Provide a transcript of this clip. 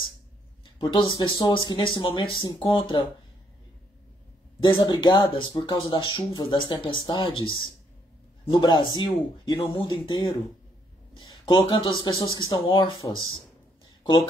Por todas as pessoas que nesse momento se encontram desabrigadas por causa das chuvas, das tempestades, no Brasil e no mundo inteiro. Colocando todas as pessoas que estão órfãs, colocando